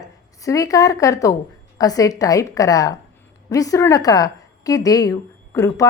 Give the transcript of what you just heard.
स्वीकार करतो असे टाईप करा. विसरू नका की देव कृपा.